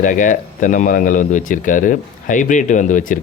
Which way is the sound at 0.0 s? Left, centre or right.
Left.